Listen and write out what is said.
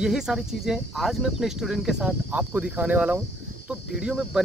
यही सारी चीज़ें आज मैं अपने स्टूडेंट के साथ आपको दिखाने वाला हूँ, तो वीडियो में बने।